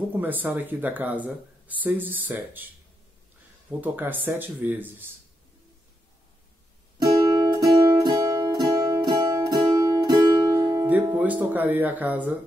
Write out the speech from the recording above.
Vou começar aqui da casa 6 e 7. Vou tocar 7 vezes. Depois tocarei a casa